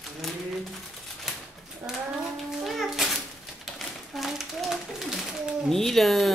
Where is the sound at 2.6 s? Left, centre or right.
Centre.